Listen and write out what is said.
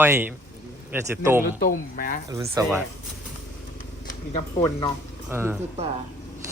อยแม่จะต้ม หนึ่งหรือต้มไหม อรุณสวัสดิ์ มีกระปนเนาะ เออ คือป่า